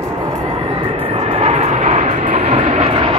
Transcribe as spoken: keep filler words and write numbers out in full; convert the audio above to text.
(no speech)